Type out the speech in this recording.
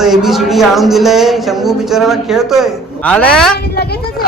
ABCD आणून दिलंय. शंभू बिचाराला खेळतोय. आले. लगेचच.